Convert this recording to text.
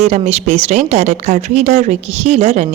Ramesh பேசுகிறேன், tarot card reader, reiki healer and